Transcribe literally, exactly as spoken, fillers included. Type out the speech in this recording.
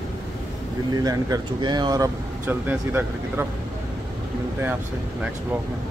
Delhi land कर चुके हैं और अब चलते हैं सीधा घर की तरफ। मिलते हैं आपसे नेक्स्ट ब्लॉग में।